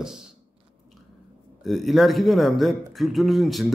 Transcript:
İleriki dönemde kültürünüzün içinde.